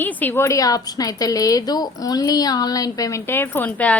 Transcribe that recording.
COD option అయితే లేదు, only online పేమెంటే, PhonePe.